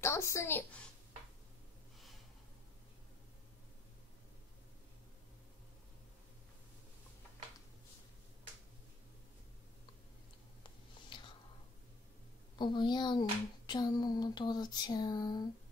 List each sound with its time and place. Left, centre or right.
0.0 s a woman's voice: centre
11.1 s whispering: centre
12.5 s speech: centre